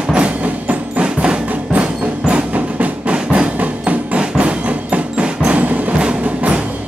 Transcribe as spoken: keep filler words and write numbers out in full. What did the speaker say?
(no speech)